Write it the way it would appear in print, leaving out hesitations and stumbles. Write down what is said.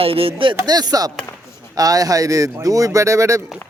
রে, দে দে সাপ। আয় হায় রে, দুই ব্যাটে ব্যাটে।